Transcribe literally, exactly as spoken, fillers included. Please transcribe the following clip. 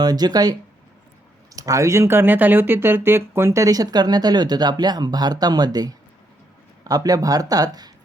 जे काही आयोजन करण्यात आले होते, तर ते कोणत्या देशात करण्यात आले होते? तर आपल्या भारतामध्ये, आपल्या भारतात.